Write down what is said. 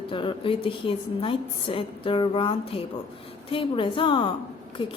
With his knights at the round table. 테이블에서 그